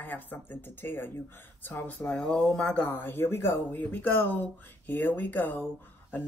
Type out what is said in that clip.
I have something to tell you. So I was like, oh my God, here we go, here we go, here we go.